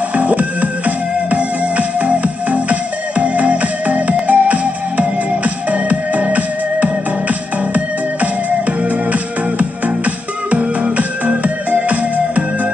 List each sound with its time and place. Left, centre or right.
0.1 s music: right